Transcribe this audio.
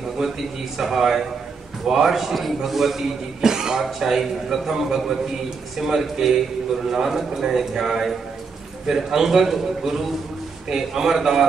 भगवती जी सहाय। वार श्री भगवती जी की पातशाही, प्रथम भगवती सिमर के गुरु नानक लय ध्याय। फिर अंगद गुरु ते अमरदास।